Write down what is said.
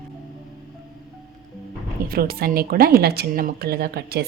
ఈ ఫ్రూట్స్ అన్నీ కూడా ఇలా చిన్న ముక్కలుగా కట్ చేసి.